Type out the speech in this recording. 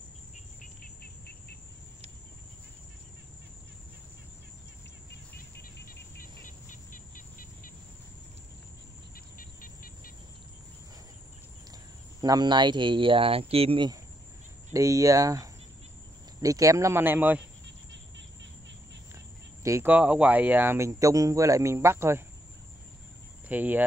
Năm nay thì chim đi kém lắm anh em ơi. Chỉ có ở ngoài miền Trung với lại miền Bắc thôi. Thì.